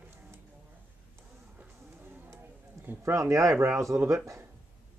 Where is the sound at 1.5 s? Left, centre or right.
Right.